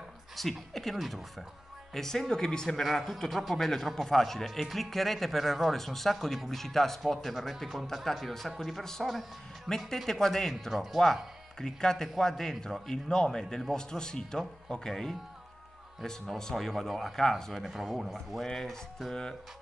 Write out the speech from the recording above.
Sì, è pieno di truffe. Essendo che vi sembrerà tutto troppo bello e troppo facile e cliccherete per errore su un sacco di pubblicità, spot e verrete contattati da un sacco di persone, mettete qua dentro, qua, cliccate qua dentro il nome del vostro sito, ok? Adesso non lo so, io vado a caso e ne provo uno, West.